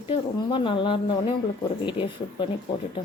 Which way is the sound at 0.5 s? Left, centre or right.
Left.